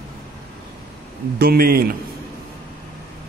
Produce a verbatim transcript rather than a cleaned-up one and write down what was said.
Domain.